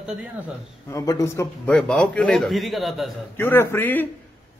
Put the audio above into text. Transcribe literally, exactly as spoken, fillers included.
दिया ना sir. But उसका भाव क्यों नहीं था? फ्री कराता है सर। क्यों रे फ्री?